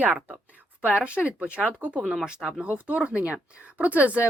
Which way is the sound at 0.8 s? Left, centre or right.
Right.